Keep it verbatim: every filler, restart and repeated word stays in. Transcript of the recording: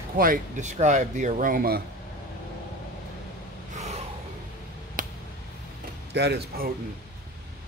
Quite describe the aroma. That is potent.